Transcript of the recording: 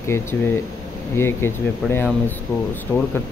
केचुए, ये केचुए पड़े हैं, हम इसको स्टोर करते।